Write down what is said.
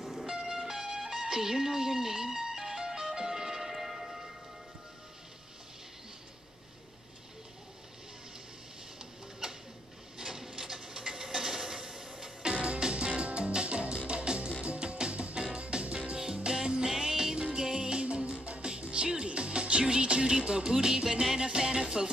Do you know your name? The name game. Judy, Judy, Judy, Bo Booty, Banana, Fana, Fo.